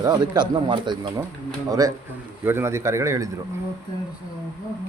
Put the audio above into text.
ಅದಕ್ಕೆ ಅದನ್ನ ಮಾಡ್ತಾಯಿದ್ದು ನಾನು. ಅವರೇ ಯೋಜನಾಧಿಕಾರಿಗಳೇ ಹೇಳಿದರು. 42,000.